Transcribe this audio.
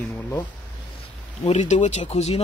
والله. والريدوات تاع كوزينه.